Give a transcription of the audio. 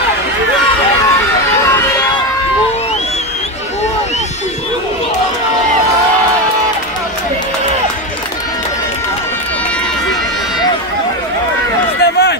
Вставай!